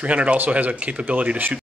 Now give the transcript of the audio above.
300 also has a capability to shoot.